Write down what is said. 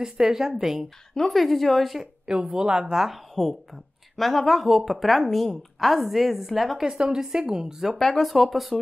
Esteja bem. No vídeo de hoje eu vou lavar roupa. Mas lavar roupa, pra mim, às vezes leva questão de segundos. Eu pego as roupas sujas.